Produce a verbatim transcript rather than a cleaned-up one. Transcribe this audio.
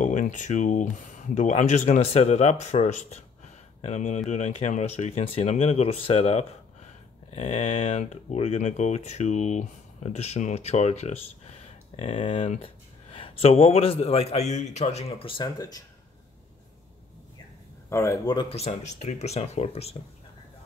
Go into the, I'm just gonna set it up first, and I'm gonna do it on camera so you can see. And I'm gonna go to setup, and we're gonna go to additional charges. And so what, what is the, like, are you charging a percentage? Yeah. All right, what a percentage? three percent, four percent?